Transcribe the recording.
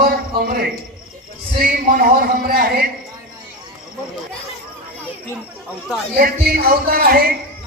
हमरे, श्री मनोहर हमरे आहेत. यतीन अवतार आहे.